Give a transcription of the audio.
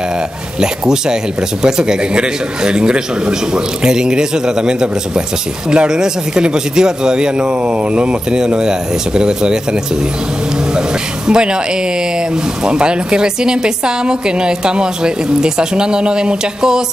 La excusa es el presupuesto que hay que El ingreso del presupuesto. El ingreso, el tratamiento del presupuesto, sí. La ordenanza fiscal impositiva todavía no hemos tenido novedades de eso, creo que todavía está en estudio. Bueno, para los que recién empezamos, que no estamos desayunándonos de muchas cosas.